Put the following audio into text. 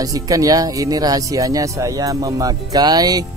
Saksikan ya, ini rahasianya saya memakai.